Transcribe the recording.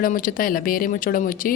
ಮುಚ್ಚುತ್ತಾ ಇಲ್ಲ, ಬೇರೆ ಮುಚ್ಚಳ ಮುಚ್ಚಿ.